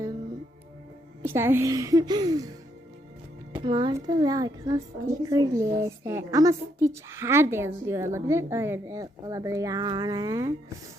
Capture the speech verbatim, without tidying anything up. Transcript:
İşte vardı ve arkasına sticker L S ama Stitch her de yazılıyor olabilir. Öyle de olabilir yani.